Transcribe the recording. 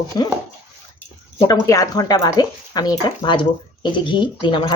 মোটামুটি আধ ঘন্টা বাদে আমি এটা ভাজবো। এই যে ঘি দিন আমার।